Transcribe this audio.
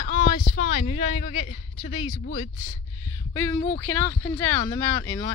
Oh, it's fine. We've only got to get to these woods. We've been walking up and down the mountain like